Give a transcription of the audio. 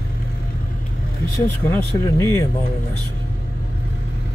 Hrišćansko naselje nije malo naselje.